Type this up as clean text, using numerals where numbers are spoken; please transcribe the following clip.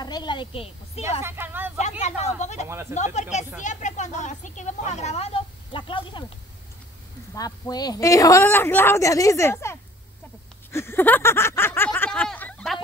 Regla de que, pues sí, ya se han calmado un poquito. No, porque siempre cuando así que vamos a grabando, la Claudia dice, va pues. Y ahora la Claudia dice. Entonces, va.